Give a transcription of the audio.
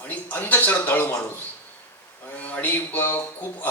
आणि अंधश्रद्धाळू माणूस आणि खूप.